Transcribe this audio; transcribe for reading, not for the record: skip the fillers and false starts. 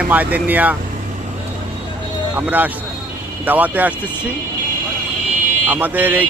মায়েদের নিয়ে আমরা দাওয়াতে আসতেছি। আমাদের এই।